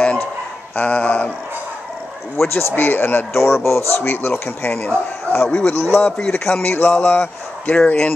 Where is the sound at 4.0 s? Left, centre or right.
Left.